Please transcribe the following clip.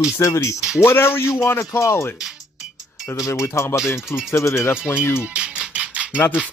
Inclusivity, whatever you want to call it. We're talking about the inclusivity. That's when you not